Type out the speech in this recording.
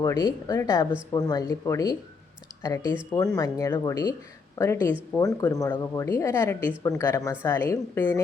പൊടി, 1 table spoon മല്ലിപ്പൊടി, 1/2 teaspoon മഞ്ഞൾ പൊടി, 1 ടീസ്പൂൺ കുരുമുളക് പൊടി, ഒരു 1/2 ടീസ്പൂൺ ഗരം മസാലയും പിന്നെ.